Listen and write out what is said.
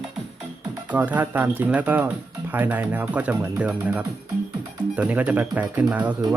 ก็ถ้าตามจริงแล้วก็ภายในนะครับก็จะเหมือนเดิมนะครับ ตัวนี้ก็จะแปลกๆขึ้นมาก็คือว่า